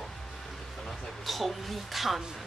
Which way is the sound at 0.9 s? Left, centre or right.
Centre.